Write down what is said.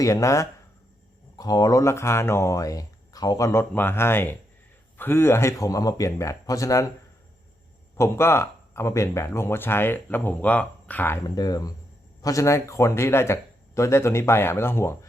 ลี่ยนนะ ขอลดราคาหน่อย เขาก็ลดมาให้ เพื่อให้ผมเอามาเปลี่ยนแบต เพราะฉะนั้น ผมก็เอามาเปลี่ยนแบตแล้วผมก็ใช้ แล้วผมก็ขายเหมือนเดิม เพราะฉะนั้นคนที่ได้ตัวนี้ไปอ่ะไม่ต้องห่วง